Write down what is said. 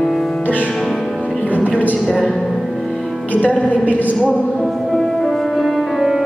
Дышу, люблю тебя. Гитарный перезвон.